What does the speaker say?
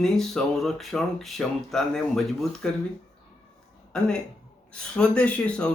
સંરક્ષણ ક્ષમતાને મજબૂત કરવી અને સ્વદેશી.